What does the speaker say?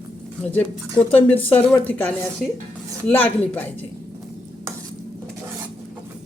म्हणजे कोथिंबीर सर्व ठिकाणी अशी लागली पाहिजे.